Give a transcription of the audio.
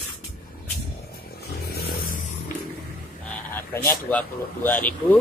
Nah, harganya 22.000.